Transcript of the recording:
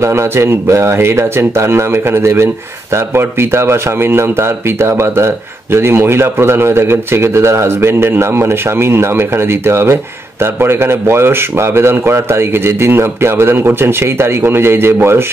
আছেন, হেড আছেন, তার নাম এখানে দেবেন। তারপর পিতা বা স্বামীর নাম, তার পিতা বা তার যদি মহিলা প্রধান হয়ে থাকেন সেক্ষেত্রে তার হাজবেন্ডের নাম মানে স্বামীর নাম এখানে দিতে হবে। তারপর এখানে বয়স, আবেদন করার তারিখে যেদিন আপনি আবেদন করছেন সেই তারিখ অনুযায়ী যে বয়স।